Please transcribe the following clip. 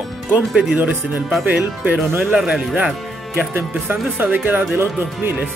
Competidores en el papel, pero no en la realidad, que hasta empezando esa década de los 2000.